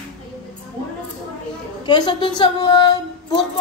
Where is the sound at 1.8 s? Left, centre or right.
Centre.